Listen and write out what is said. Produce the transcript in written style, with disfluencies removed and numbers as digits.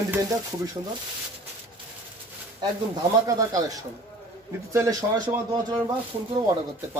ডিজাইনটা খুবই সুন্দর, একদম ধামাকাদার কালেকশন। নিতে চাইলে সরাসরি দোকান চলেন বা ফোন করে অর্ডার করতে পারেন।